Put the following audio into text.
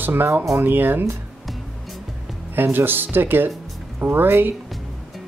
Mount on the end and just stick it right